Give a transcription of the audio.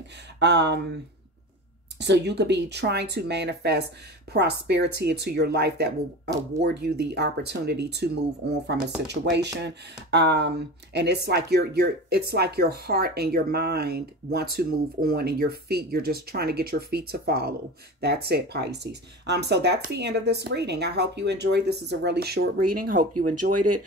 So you could be trying to manifest prosperity into your life that will award you the opportunity to move on from a situation. And it's like your heart and your mind want to move on, and your feet, you're just trying to get your feet to follow. That's it, Pisces. So that's the end of this reading. I hope you enjoyed. This is a really short reading. Hope you enjoyed it.